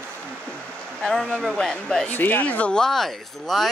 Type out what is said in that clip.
I don't remember when, but you've done it. See, the lies. The lies.